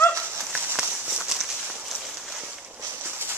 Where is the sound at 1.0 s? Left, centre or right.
Centre.